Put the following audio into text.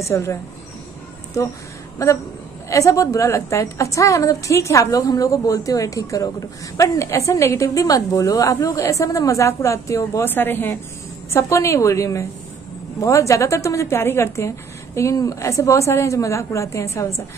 चल रहा है। तो मतलब ऐसा बहुत बुरा लगता है। अच्छा है, मतलब ठीक है, आप लोग हम लोग को बोलते हो ठीक करो करो, बट ऐसा नेगेटिवली मत बोलो। आप लोग ऐसा मतलब मजाक उड़ाते हो, बहुत सारे हैं, सबको नहीं बोल रही हूँ मैं, बहुत ज्यादातर तो मुझे प्यार ही करते हैं, लेकिन ऐसे बहुत सारे हैं जो मजाक उड़ाते हैं ऐसा वैसा।